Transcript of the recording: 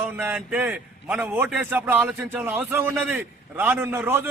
ఉన్నాయంటే మనం ఓటేసినప్పుడు ఆలోచించాల్సిన అవసరం ఉన్నది. రానున్న రోజు.